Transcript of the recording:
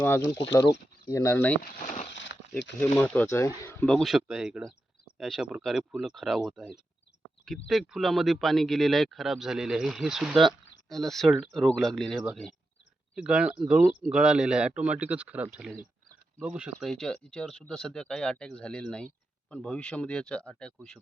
अजून कुठला रोग येणार नाही. एक हे महत्त्वाचं आहे. बघू शकता इकडं अशा प्रकारे फुलं खराब होत आहेत. कित्येक फुलामध्ये पाणी गेलेलं आहे, खराब झालेले आहे. हे सुद्धा याला सड रोग लागलेले आहे. बघा, हे गळालेलं आहे, ॲटोमॅटिकच खराब झालेलं आहे. बघू शकता याच्यावर सुद्धा सध्या काही अटॅक झालेला नाही, पण भविष्यामध्ये याचा अटॅक होऊ शकतो.